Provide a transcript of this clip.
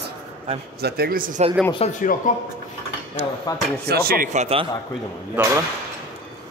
Ajmo. Zategli se, sad idemo sad široko. Evo, hvatanje široko. Sad širi hvat, a? Tako, idemo. Dobro.